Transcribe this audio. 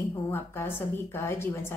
हूँ आपका सभी का जीवन।